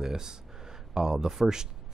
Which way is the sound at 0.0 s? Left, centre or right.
Centre.